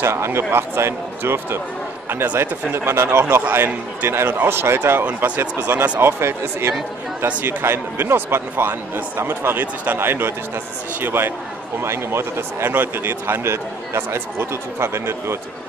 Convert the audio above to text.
Angebracht sein dürfte. An der Seite findet man dann auch noch den Ein- und Ausschalter, und was jetzt besonders auffällt, ist eben, dass hier kein Windows-Button vorhanden ist. Damit verrät sich dann eindeutig, dass es sich hierbei um ein gemoddetes Android-Gerät handelt, das als Prototyp verwendet wird.